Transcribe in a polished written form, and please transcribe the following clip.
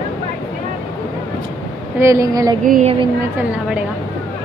रेलिंगें लगी हुई है, अब इनमें चलना पड़ेगा।